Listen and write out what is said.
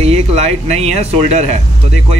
एक लाइट नहीं है, सोल्डर है। तो देखो।